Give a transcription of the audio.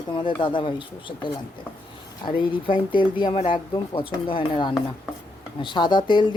তোমাদের দাদাভাই সর্ষের তেল আনতে। আর এই রিফাইন তেল দিয়ে আমার একদম পছন্দ হয় না রান্না, সাদা তেল।